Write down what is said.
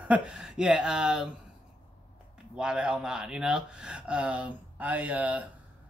Yeah, why the hell not, you know? I